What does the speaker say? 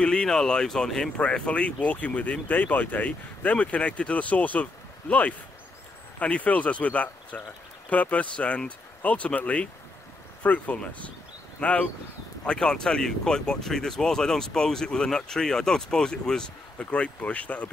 We lean our lives on him prayerfully, walking with him day by day. Then we're connected to the source of life, and he fills us with that purpose and ultimately fruitfulness. Now, I can't tell you quite what tree this was. I don't suppose it was a nut tree. I don't suppose it was a grape bush. That would be